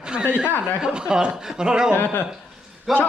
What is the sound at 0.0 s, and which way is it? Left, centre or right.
Snicker, right.